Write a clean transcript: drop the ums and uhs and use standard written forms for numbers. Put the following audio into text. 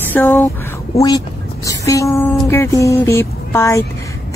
So, which finger did he bite?